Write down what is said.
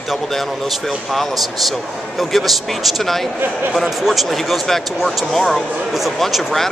Double down on those failed policies. So he'll give a speech tonight, but unfortunately he goes back to work tomorrow with a bunch of radical.